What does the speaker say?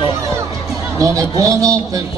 Non è buono per.